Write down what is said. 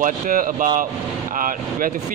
Water about we have to feed.